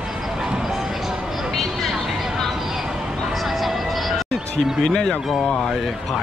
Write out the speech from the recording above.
前邊咧有個係牌。